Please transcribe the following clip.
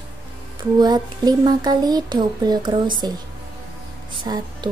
Buat 5 kali double crochet. 1,